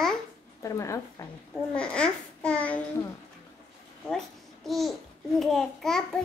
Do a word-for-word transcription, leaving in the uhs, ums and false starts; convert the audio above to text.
Termaafkan. Memaafkan. Hmm. Terus di mereka.